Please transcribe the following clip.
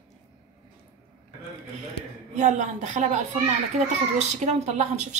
يلا هندخلها بقى الفرن على كده تاخد وش كده ونطلعها نشوف.